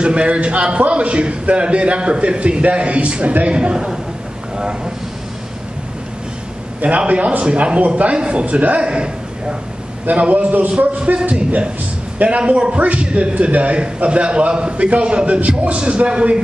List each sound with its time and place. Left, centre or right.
0.0 s a man's voice: right
4.6 s speech: centre
7.1 s a man's voice: right
11.2 s a man's voice: right